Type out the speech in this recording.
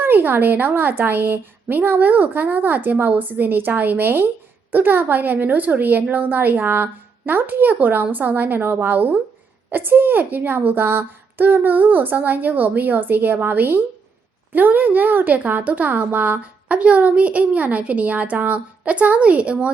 တွေကလည်းနောက်လာကြရင်မင်္ဂလာပွဲကိုခန်းစားစွာကျင်းပဖို့စီစဉ်နေကြလိမ့်မယ်။သုတပိုင်နဲ့မြနိုးချိုရီရဲ့နှလုံးသားတွေဟာနောက်တစ်ရက်ကိုတော့မဆောင်ဆိုင်နိုင်တော့ပါဘူး။အချစ်ရဲ့ပြင်းပြမှုကသူတို့နှစ်ဦးကိုစောင်းဆိုင်ခြင်းကိုမိရော့စေခဲ့ပါပြီ။လုံနဲ့ညရောက်တဲ့အခါသုတအောင်မှာအပျော်လွန်ပြီးအိမ်မရနိုင်ဖြစ်နေရကြောင်းတခြားသူရဲ့အိမ်မော